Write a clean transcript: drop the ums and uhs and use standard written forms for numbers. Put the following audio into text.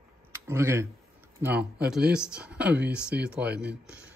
Okay, now at least we see it lightning.